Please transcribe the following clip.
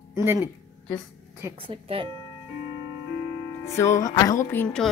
And then it just ticks like that. So I hope you enjoy.